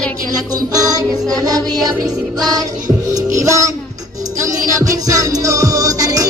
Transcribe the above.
Que la acompaña hasta la vía principal. Ivana camina pensando. Tarde.